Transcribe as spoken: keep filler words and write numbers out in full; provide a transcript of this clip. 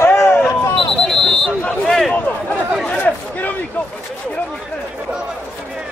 Kierownik, kierownik!